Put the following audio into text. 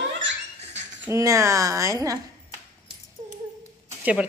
ନା, ନା।